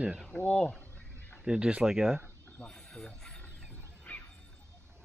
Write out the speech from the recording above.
Oh. They're just like that. No.